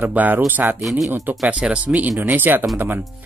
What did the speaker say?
Terbaru saat ini untuk versi resmi Indonesia teman-teman.